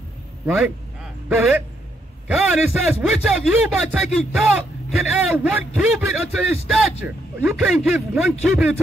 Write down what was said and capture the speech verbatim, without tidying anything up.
Right? Go ahead. God, it says, which of you by taking thought can add one cubit unto his stature? You can't give one cubit into